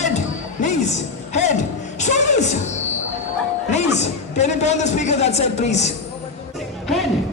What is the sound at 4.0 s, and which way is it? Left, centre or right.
Speech, left.